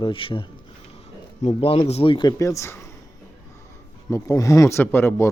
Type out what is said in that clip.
Короче, ну, бланк злий капець. Ну, по-моєму, це перебор.